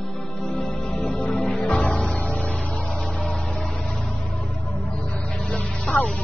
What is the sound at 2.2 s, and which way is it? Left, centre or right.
Music, left.